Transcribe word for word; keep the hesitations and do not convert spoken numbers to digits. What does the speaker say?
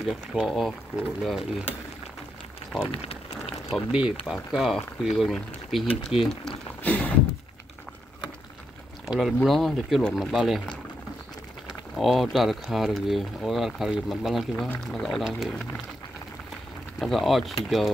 จะคลอคูเลย ทอม ทอบี้ปากก็คุยกันนี่ปีฮีกี เอาละบุญจะจุลมาบ้าเลย อ๋อตาคาร์เกอ๋อตาคาร์เกมันบ้าละจุบ้ามาเอาละเก มาเอาชีจ.